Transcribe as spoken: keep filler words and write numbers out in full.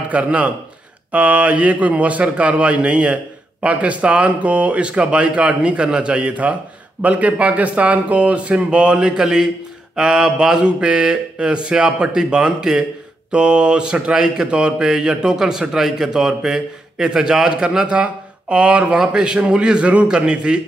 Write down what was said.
करना आ, ये कोई मुअस्सर कार्रवाई नहीं है। पाकिस्तान को इसका बाइकाट नहीं करना चाहिए था, बल्कि पाकिस्तान को सिम्बॉलिकली बाजू पे स्याह पट्टी बांध के तो स्ट्राइक के तौर पे या टोकन स्ट्राइक के तौर पे एहतजाज करना था और वहाँ पे शमूलियत ज़रूर करनी थी।